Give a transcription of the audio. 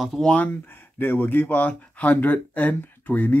1, that will give us 120.